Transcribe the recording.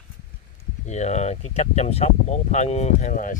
Thì cái cách chăm sóc bón phân hay là.